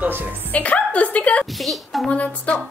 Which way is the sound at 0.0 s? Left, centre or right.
Right.